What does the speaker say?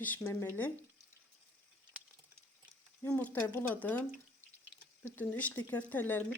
Pişmemeli. Yumurtaya buladığım bütün içli köftelerimi.